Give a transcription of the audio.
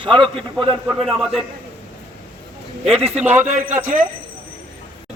স্মারকলিপি প্রদান করবেন আমাদের এডিসি মহোদয়ের কাছে।